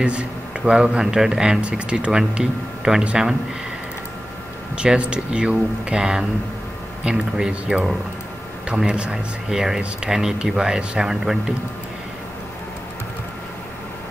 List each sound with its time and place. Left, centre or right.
0.0 s speech: centre
4.7 s speech: centre